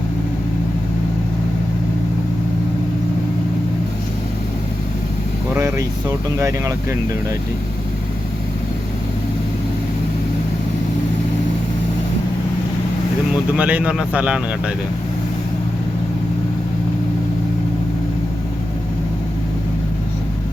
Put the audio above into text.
കുറേ റിസോർട്ടും കാര്യങ്ങളൊക്കെ ഉണ്ട് ഇവിടെ ആയിട്ട്. ഇത് മുതുമല എന്ന് പറഞ്ഞ സ്ഥലമാണ് കേട്ടോ ഇത്.